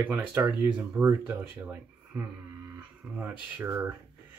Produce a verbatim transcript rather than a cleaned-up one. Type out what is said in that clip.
When I started using Brut, though, she's like, hmm, I'm not sure.